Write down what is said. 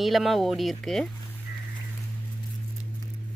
நீளமாக ஓடி இருக்கு.